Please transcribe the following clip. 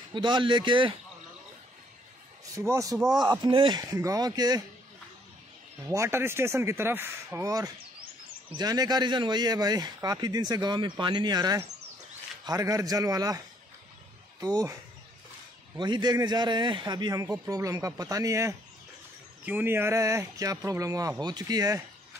कुदाल लेके सुबह सुबह अपने गांव के वाटर स्टेशन की तरफ। और जाने का रीज़न वही है भाई, काफ़ी दिन से गांव में पानी नहीं आ रहा है, हर घर जल वाला, तो वही देखने जा रहे हैं। अभी हमको प्रॉब्लम का पता नहीं है क्यों नहीं आ रहा है, क्या प्रॉब्लम वहाँ हो चुकी है।